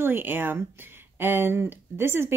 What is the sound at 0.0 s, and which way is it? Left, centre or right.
A woman's voice, right.